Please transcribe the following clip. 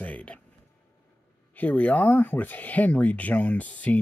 Here we are with Henry Jones Sr.